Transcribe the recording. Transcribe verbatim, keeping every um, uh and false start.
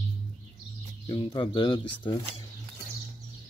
Porque não tá dando a distância.